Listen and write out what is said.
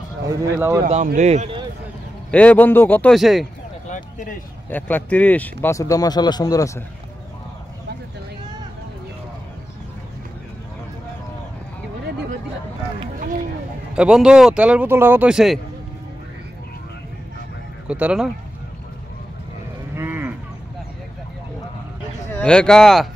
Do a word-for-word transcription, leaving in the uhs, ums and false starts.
এই রে লাউয়ের দাম রে। এ বন্ধু কত হয়েছে? এক লাখ তিরিশ। বাসের দাম মাশাআল্লাহ সুন্দর আছে। এ বন্ধু তেলের বোতলটা কত হয়েছে? কোথায় না? এ কা।